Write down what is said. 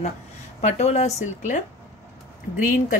தான். பட்டோலா சில்கில் க்ரீன்.